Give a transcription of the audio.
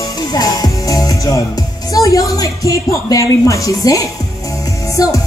Lisa. John. So you all like K-pop very much, is it? So.